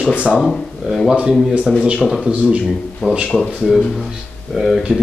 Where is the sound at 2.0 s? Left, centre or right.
Centre.